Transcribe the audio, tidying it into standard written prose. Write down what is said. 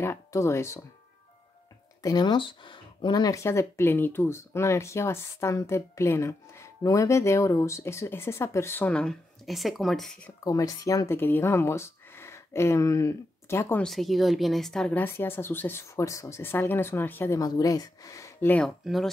Todo eso. Tenemos una energía de plenitud, una energía bastante plena. 9 de oros es esa persona, ese comerciante que digamos, que ha conseguido el bienestar gracias a sus esfuerzos. Es alguien, es una energía de madurez. Leo, no lo